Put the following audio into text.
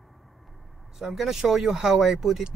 So I'm gonna show you how I put it.